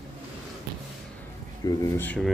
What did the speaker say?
Gördüyünüz kimi.